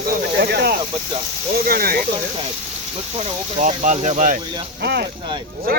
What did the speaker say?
50, 59, 259. ટોપ માલ છે ભાઈ. 59.